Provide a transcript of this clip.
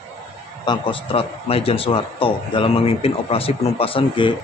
Pangkostrad Mayjen Soeharto dalam memimpin operasi penumpasan.